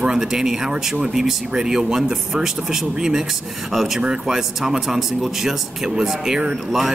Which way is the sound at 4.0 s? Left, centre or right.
Centre.